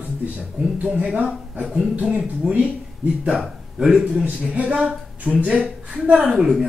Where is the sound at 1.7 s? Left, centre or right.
Right.